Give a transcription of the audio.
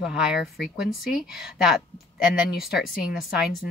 a higher frequency, and then you start seeing the signs and